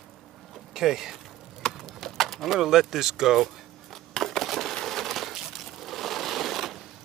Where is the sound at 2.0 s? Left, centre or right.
Centre.